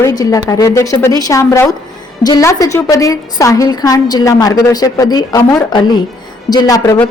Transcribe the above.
जिल्हा कार्याध्यक्षपदी श्याम राऊत, जिल्हा सचिवपदी साहिल खान, जिल्हा मार्गदर्शकपदी अमोर अली, जिल्हा प्रवक्ता.